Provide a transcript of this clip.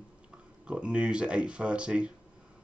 Got news at 8:30.